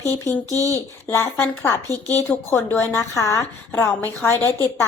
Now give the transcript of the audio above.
พี่พิงกี้และแฟนคลับพี่กี้ทุกคนด้วยนะคะ เราไม่ค่อยได้ติดตาม